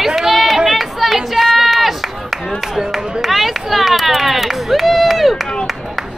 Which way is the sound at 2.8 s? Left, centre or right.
Right.